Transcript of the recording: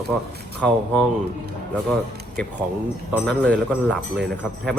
ก็เข้าห้องแล้วก็เก็บของตอนนั้นเลยแล้วก็หลับเลยนะครับแทบ